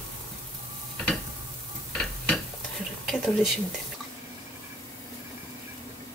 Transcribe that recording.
자, 이렇게 돌리시면 됩니다.